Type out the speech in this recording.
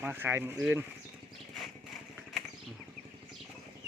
มาขายมื้ออื่น